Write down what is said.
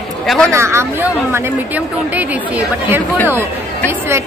এখন না, আমিও মানে মিডিয়াম টোনটাই দিছি, বাট এরপরেও যে সোয়েট।